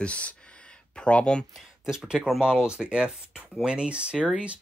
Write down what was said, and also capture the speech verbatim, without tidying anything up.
This problem. This particular model is the F twenty series.